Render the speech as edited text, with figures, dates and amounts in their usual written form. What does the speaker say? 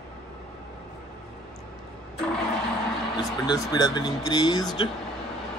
The spindle speed has been increased.